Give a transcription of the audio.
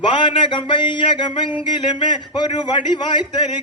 வானகம் வையகமெங்கிலுமே ஒரு வடிவாய்.